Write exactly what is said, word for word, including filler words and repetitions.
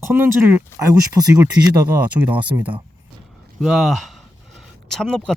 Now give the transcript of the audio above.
컸는지를 알고 싶어서 이걸 뒤지다가 저기 나왔습니다. 으아, 참넙.